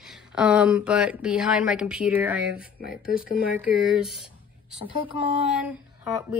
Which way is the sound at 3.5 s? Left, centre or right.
Centre.